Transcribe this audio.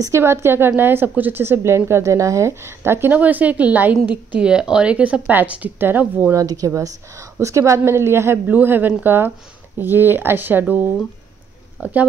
इसके बाद क्या करना है, सब कुछ अच्छे से ब्लेंड कर देना है ताकि ना वो ऐसे एक लाइन दिखती है और एक ऐसा पैच दिखता है ना, वो ना दिखे बस। उसके बाद मैंने लिया है ब्लू हेवन का ये आई शेडो, क्या।